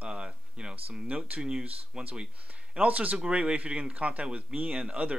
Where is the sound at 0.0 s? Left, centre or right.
Centre.